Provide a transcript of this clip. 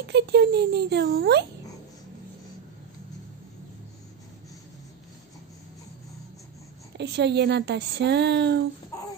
Cadê o neném da mamãe? Isso aí é natação.